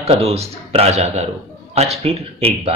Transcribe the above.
आपका दोस्त प्राजागारो आज फिर एक बार।